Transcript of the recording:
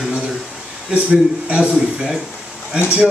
Mother. It's been absolutely fabulous. Until